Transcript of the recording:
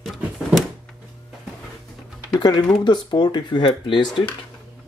You can remove the support if you have placed it.